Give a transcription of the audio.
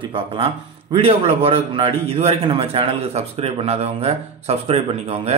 பார்க்கலாம். வீடியோக்குள்ள போறதுக்கு முன்னாடி இது வரைக்கும் நம்ம சேனலுக்கு சப்ஸ்கிரைப் பண்ணாதவங்க சப்ஸ்கிரைப் பண்ணிக்கோங்க.